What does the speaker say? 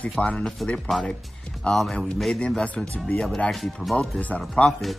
Find an affiliate product, and we made the investment to be able to actually promote this at a profit.